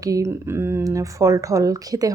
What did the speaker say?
কি ফল টল খেতে।